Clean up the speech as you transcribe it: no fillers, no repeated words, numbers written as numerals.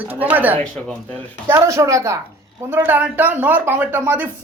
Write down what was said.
একটু কমাই দেন। 100 কম, 1300। 1300 টাকা। বন্ধুরা, ডানেরটা নর, বামেরটা মাদি।